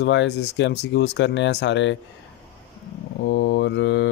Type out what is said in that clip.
Wise इसके MCQs करने हैं सारे। और।